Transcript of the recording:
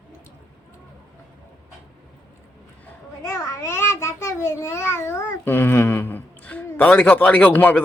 ওরে বাবা, দাঁতে ভেঙে গেল। হুম হুম হুম হুম। তাড়াতাড়ি খাও, তাড়াতাড়ি খাও, ঘুমাবে।